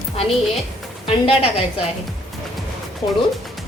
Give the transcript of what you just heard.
आणि एक अंडा टाकायचा आहे फोडून.